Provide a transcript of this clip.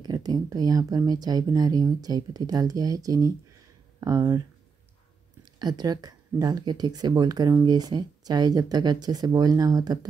करती हूँ। तो यहाँ पर मैं चाय बना रही हूँ। चाय पत्ती डाल दिया है, चीनी और अदरक डाल के ठीक से बॉईल करूँगी इसे। चाय जब तक अच्छे से बॉईल ना हो तब तक।